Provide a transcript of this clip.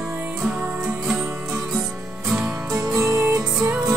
My eyes. I need to.